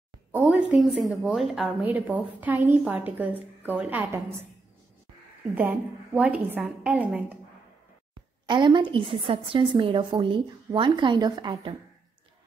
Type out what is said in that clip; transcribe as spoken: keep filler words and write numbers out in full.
All things in the world are made up of tiny particles called atoms. Then, what is an element? Element is a substance made of only one kind of atom.